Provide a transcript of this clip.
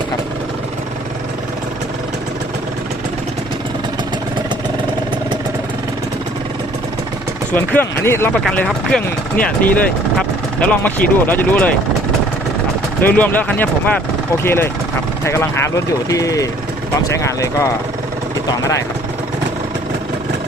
ครับ ส่วนเครื่องอันนี้รับประกันเลยครับ เครื่องเนี่ยดีเลยครับเดี๋ยวลองมาขี่ดูเราจะรู้เลย ครับโดยรวมแล้วคันนี้ผมว่าโอเคเลยครับใครกำลังหารถอยู่ที่พร้อมใช้งานเลยก็ติดต่อมาได้ครับ